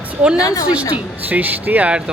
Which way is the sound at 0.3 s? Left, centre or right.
Left.